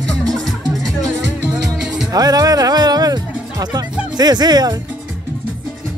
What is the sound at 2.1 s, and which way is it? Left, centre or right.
Music, right.